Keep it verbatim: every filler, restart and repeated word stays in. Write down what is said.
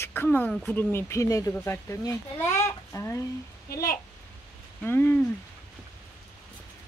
시커먼 구름이 비 내리고 갔더니 델레. 아이, 델레. 음.